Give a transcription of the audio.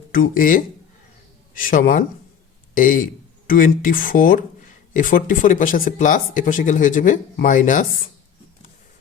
2a সমান এই 24, এই 44 এপাশে আছে প্লাস, এপাশে গেলে হয়ে যাবে মাইনাস।